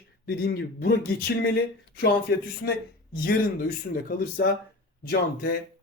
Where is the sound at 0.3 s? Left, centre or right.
Left.